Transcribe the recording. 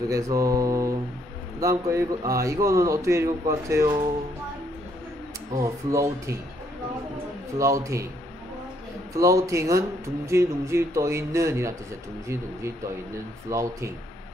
계속해서 그 다음 거 이거는 어떻게 읽을 것 같아요? Floating, floating, floating은 둥실둥실 떠있는 이란 뜻이야. 둥실둥실 떠있는 floating.